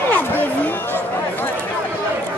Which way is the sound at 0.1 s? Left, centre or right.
Left.